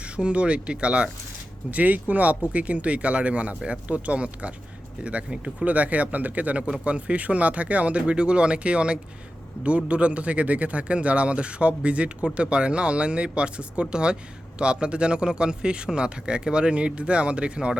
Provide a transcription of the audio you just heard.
সুন্দর একটি কালার, যেই কোনো আপুকে কিন্তু এই কালারে মানাবে, এত চমৎকার। এই যে দেখেন, একটু খুলে দেখাই আপনাদেরকে যেন কোনো কনফিউশন না থাকে। আমাদের ভিডিওগুলো অনেকেই অনেক দূর দূরান্ত থেকে দেখে থাকেন, যারা আমাদের সব ভিজিট করতে পারেন না, অনলাইনেই পারচেস করতে হয়। তো আপনাদের যেন কোনো কনফিউশন না থাকে, একেবারে নির্দ্বিধায় আমাদের এখানে অর্ডার।